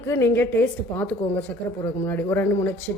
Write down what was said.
நீங்கள் டேஸ்ட் பார்த்துக்கோங்க. சர்க்கரை போடுறதுக்கு முன்னாடி ஒரு 2-3.